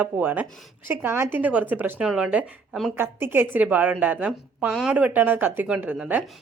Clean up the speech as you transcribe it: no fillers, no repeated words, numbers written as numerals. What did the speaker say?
പോവാണ്. പക്ഷേ കാറ്റിന്റെ കുറച്ച് പ്രശ്നമുള്ളതുകൊണ്ട് നമുക്ക് കത്തിക്കാൻ ഇച്ചിരി പാടുണ്ടായിരുന്നു. പാടുപെട്ടാണ് അത് കത്തിക്കൊണ്ടിരുന്നത്.